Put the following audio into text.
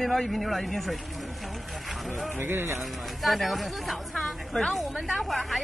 一瓶牛奶，一瓶水。每个人两个。这个是早餐，然后我们待会儿还。